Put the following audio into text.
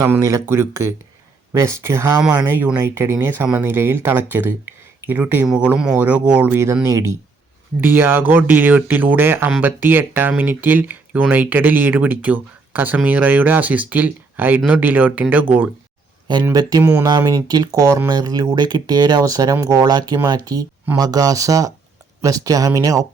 സമനിലക്കുരുക്ക്. West ഹാമാണ് യുണൈറ്റഡിനെ സമനിലയിൽ തളച്ചത്. ഇരു ടീമുകളും ഓരോ ഗോൾ വീതം നേടി. ഡിയാഗോ ഡലോട്ടിലൂടെ 58-ാം മിനിറ്റിൽ യുണൈറ്റഡ് ലീഡ് പിടിച്ചു. കസമീറോയുടെ അസിസ്റ്റിൽ ആയിരുന്നു ഡിലോട്ടിന്റെ ഗോൾ. 83-ാം മിനിറ്റിൽ കോർണറിലൂടെ കിട്ടിയൊരവസരം ഗോളാക്കി മാറ്റി മഗാസ വെസ്റ്റ് ഹാമിനെ.